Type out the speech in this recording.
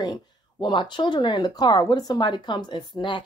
Well, my children are in the car. What if somebody comes and snatches?